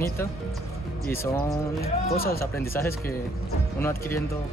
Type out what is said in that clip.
Y son cosas, aprendizajes que uno va adquiriendo.